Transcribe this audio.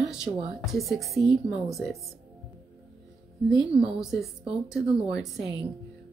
Joshua to succeed Moses. Then Moses spoke to the Lord, saying,